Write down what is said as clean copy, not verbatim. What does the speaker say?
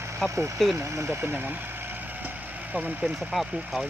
ถ้าปลูกตื้นเนี่ยมันจะเป็นอย่างนั้น เพราะมันเป็นสภาพภูเขา